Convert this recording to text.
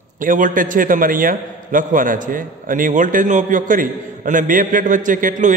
એ voltage છે તમારે અહીંયા લખવાના છે અને એ વોલ્ટેજનો ઉપયોગ કરી અને બે પ્લેટ વચ્ચે કેટલું